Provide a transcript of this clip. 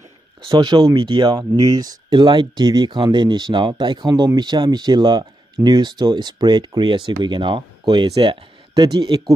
Social media, news, Elite TV khan te nishina tai khan toh misha mishi la news toh spread kuri ase koi kena koi ase. Tate eku.